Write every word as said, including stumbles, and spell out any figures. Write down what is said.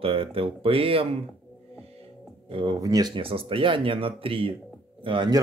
Эл Пэ эм, внешнее состояние на три. Не